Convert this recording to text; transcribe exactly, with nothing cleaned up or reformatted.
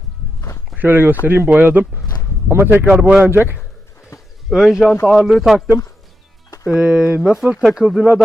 Şöyle göstereyim, boyadım. Ama tekrar boyanacak. Ön jant ağırlığı taktım. Ee, nasıl takıldığına.